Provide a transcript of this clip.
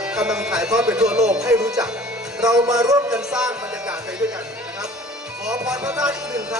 กำลังถ่ายทอดไปทั่วโลกให้รู้จัก เรามาร่วมกันสร้างบรรยากาศไปด้วยกันนะครับ ขอพรพระธาตุอีกหนึ่งครั้ง